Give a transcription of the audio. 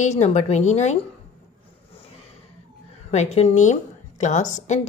Page number 29. Write your name, class and